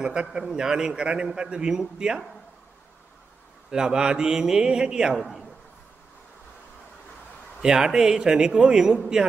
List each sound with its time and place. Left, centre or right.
0.0 s a man's voice: centre
3.7 s a man's voice: centre
7.6 s a man's voice: centre